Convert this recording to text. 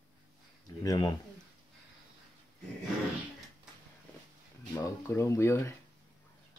Mbuya mono. Magokoro mbuyore.